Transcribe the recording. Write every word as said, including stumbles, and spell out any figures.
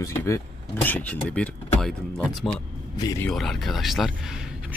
Gibi bu şekilde bir aydınlatma veriyor arkadaşlar. Şimdi